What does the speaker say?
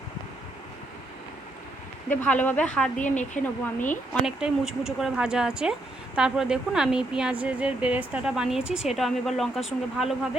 দিয়ে ভালোভাবে হাত দিয়ে মেখে নেবো আমি। অনেকটাই মুচমুচে করে ভাজা আছে। তারপরে দেখুন আমি পেঁয়াজের যে বেরেস্তাটা বানিয়েছি সেটা আমি এবার লঙ্কার সঙ্গে ভালোভাবে।